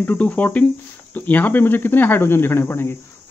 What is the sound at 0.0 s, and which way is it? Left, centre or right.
Speech, left.